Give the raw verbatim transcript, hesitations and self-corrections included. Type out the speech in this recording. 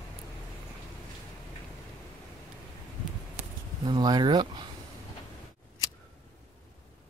And then light her up.